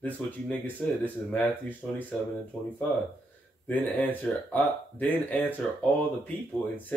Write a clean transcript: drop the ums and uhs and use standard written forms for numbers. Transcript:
This is what you niggas said. This is Matthew 27 and 25. Then answer all the people and said.